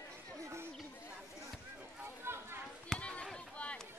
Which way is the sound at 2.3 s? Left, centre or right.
Right.